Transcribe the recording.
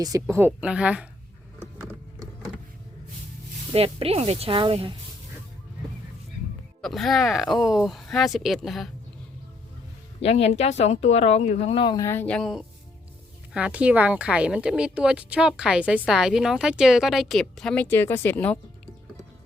46นะคะ แดดเปรี้ยงแต่เช้าเลยค่ะ กับ5โอ้51นะคะ ยังเห็นเจ้าสองตัวร้องอยู่ข้างนอกนะคะ ยัง หาที่วางไข่ มันจะมีตัวชอบไข่สายๆพี่น้องถ้าเจอก็ได้เก็บ ถ้าไม่เจอก็เสร็จนก